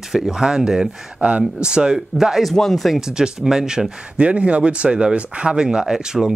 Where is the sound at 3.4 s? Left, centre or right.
Centre.